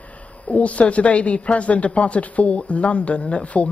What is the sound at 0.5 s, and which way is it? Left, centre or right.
A man's voice, left.